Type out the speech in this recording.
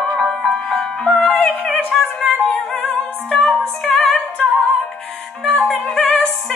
My cage has many rooms, dusk and dark, nothing there.